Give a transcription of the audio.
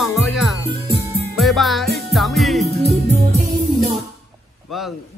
Các bác nhá. B3X8i. Vâng.